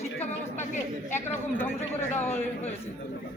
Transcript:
শিক্ষা ব্যবস্থাকে একরকম ধ্বংস করে দেওয়া হয়েছে।